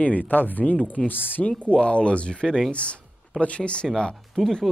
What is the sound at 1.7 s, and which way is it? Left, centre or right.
Speech, left.